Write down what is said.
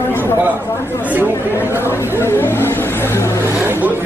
Voilà.